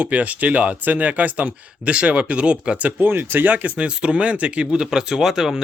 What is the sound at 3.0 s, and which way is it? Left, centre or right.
Speech, right.